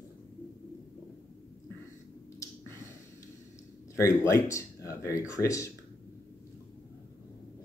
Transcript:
It's very light, very crisp.